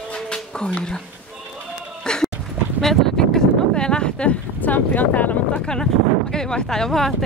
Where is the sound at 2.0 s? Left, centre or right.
Centre.